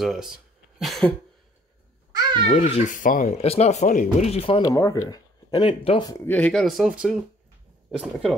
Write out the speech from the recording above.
Where did you find? It's not funny. Where did you find a marker? And it don't. Yeah, he got himself too. It's look at all.